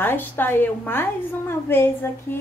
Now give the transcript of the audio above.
Cá está eu mais uma vez aqui.